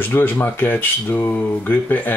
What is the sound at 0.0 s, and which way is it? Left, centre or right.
Speech, left.